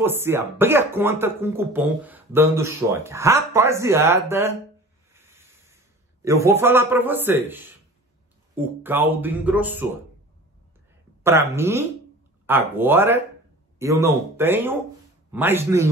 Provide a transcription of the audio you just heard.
Você abrir a conta com o cupom Dando Choque. Rapaziada, eu vou falar para vocês. O caldo engrossou. Para mim, agora, eu não tenho mais nenhum.